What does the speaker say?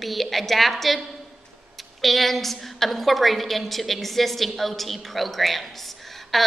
Be adapted and incorporated into existing OT programs.